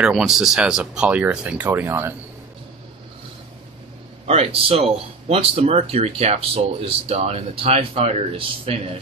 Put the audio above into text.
Once this has a polyurethane coating on it. Alright, so once the Mercury capsule is done and the TIE Fighter is finished,